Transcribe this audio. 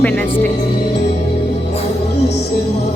Independence Day.